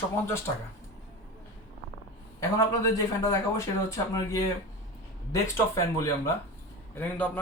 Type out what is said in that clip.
50 টাকা। এখন আপনাদের যে ফ্যানটা দেখাবো সেটা হচ্ছে আপনার গিয়ে ডেস্কটপ ফ্যান বলি আমরা। এটা কিন্তু আপনার।